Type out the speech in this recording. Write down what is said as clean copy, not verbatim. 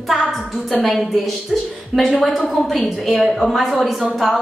Metade do tamanho destes, mas não é tão comprido, é mais horizontal.